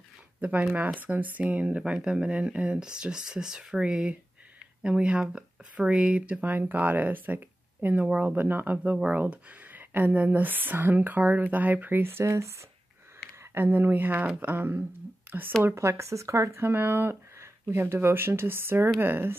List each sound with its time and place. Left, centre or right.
0.4 s speech: right
13.4 s speech: right
15.6 s speech: right